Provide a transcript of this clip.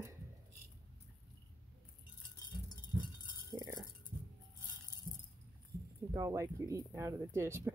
Here. I think I'll like you eating out of the dish.